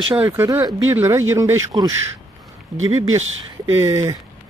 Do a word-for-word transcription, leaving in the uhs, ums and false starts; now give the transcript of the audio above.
Aşağı yukarı bir lira yirmi beş kuruş gibi bir e,